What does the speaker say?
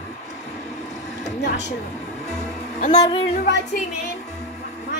No, I shouldn't. I'm not even in the right team, man.